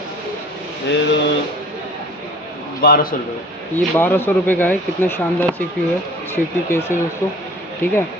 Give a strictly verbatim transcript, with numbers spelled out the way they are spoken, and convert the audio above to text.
ये तो बारह सौ रुपये। ये बारह सौ रुपये का है। कितना शानदार C P U है, C P U case है दोस्तों, ठीक है।